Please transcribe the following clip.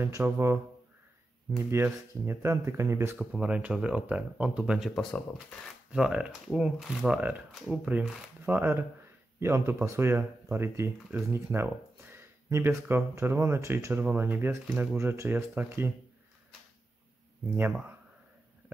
Pomarańczowo-niebieski, nie ten, tylko niebiesko-pomarańczowy, o ten. On tu będzie pasował. 2R, U, 2R, U', 2R i on tu pasuje, parity zniknęło. Niebiesko-czerwony, czyli czerwono-niebieski na górze, czy jest taki? Nie ma.